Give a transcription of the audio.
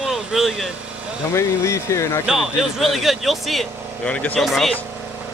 One was really good. Don't make me leave here and I No, it was really good. You'll see it. You want to get something else?